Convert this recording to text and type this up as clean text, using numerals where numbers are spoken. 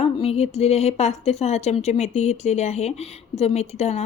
मी घेतलेली आहे 5 ते 6 चमचे मेथी घेतलेली आहे, जो मेथीदाणा.